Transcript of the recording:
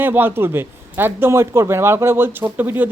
মাল তুলবে, একদম ওয়েট করবেন। বার করে বলছি, ছোট্ট ভিডিও।